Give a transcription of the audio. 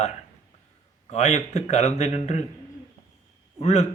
காயத்து கலந்து நின்று.